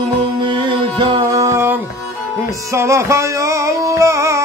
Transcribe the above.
Salaha yolla.